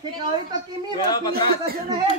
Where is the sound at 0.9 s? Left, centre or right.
Centre.